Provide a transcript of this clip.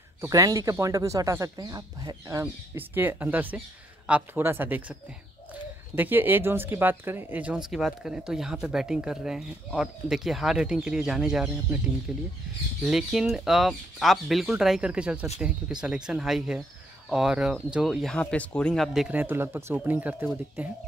तो grand league के point of view से हटा सकते हैं आप, इसके अंदर से आप थोड़ा सा देख सकते हैं। देखिए ए जोन्स की बात करें तो यहाँ पे बैटिंग कर रहे हैं और देखिए हार्ड हिटिंग के लिए जाने जा रहे हैं अपने टीम के लिए, लेकिन आप बिल्कुल ट्राई करके चल सकते हैं क्योंकि सिलेक्शन हाई है और जो यहाँ पे स्कोरिंग आप देख रहे हैं तो लगभग से ओपनिंग करते हुए दिखते हैं।